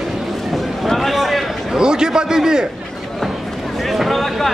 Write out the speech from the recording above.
Руки подними!